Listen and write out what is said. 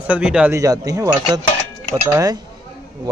भी डाली जाती हैं। वाशर पता है।